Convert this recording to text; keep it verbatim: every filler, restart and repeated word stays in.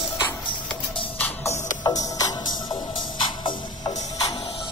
(no speech)